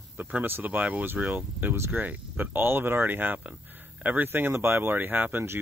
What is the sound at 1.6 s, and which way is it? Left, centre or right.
Speech, right.